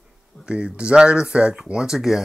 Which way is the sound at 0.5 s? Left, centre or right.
Centre.